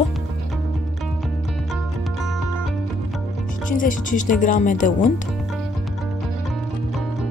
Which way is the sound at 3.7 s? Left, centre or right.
Centre.